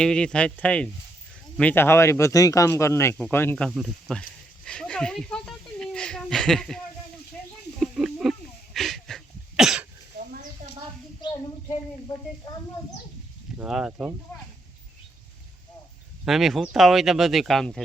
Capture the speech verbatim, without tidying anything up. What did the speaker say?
એવી રીતે થાય થાય ને. મેં તો સવારે બધુંય કામ કરી નાખ્યું, કંઈ કામ નથી મારે. તમારે તો બાપ દીકરા ઉઠે ને બધે કામ જ હોય. હા, તો અમે સૂતા હોય તો બધું કામ થઈ.